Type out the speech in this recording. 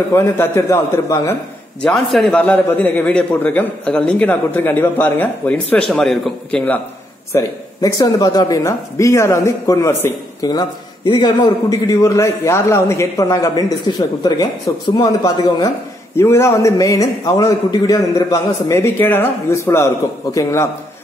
குழந்தை தத்தெடுத்து தான் வளர்த்திருப்பாங்க. ஜான்சி ராணி வரலாறு பத்தி எனக்கு வீடியோ போட்டிருக்கேன், அதுக்கான லிங்க் நான் கொடுத்துருக்கேன், கண்டிப்பா பாருங்க, ஒரு இன்ஸ்பிரேஷன் மாதிரி இருக்கும். ஓகேங்களா? சரி, நெக்ஸ்ட் வந்து பார்த்தோம் அப்படின்னா பீகார்ல வந்து குன்வர் சிங். ஓகேங்களா? இதுக்கப்புறமா ஒரு குட்டி குட்டி ஊர்ல யாரெல்லாம் வந்து ஹெட் பண்ணாங்க அப்படின்னு டிஸ்கிரிப்ஷன்ல கொடுத்துருக்கேன். ஸோ சும்மா வந்து பாத்துக்கோங்க, இவங்க தான் வந்து மெயின், அவங்களும் குட்டி குட்டியா இருந்திருப்பாங்க. ஸோ மேபி கேட்டானா யூஸ்ஃபுல்லா இருக்கும். ஓகேங்களா?